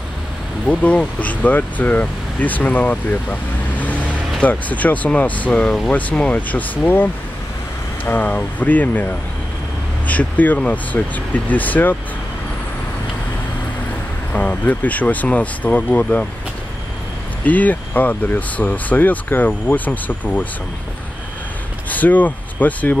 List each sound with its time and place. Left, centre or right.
0.7 s speech: centre
10.0 s speech: centre
14.3 s speech: centre
17.5 s speech: left
21.8 s speech: left